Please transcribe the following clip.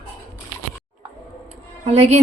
అలాగే.